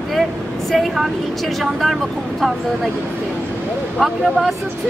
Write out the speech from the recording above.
Seyhan İlçe Jandarma Komutanlığı'na gitti. Akrabası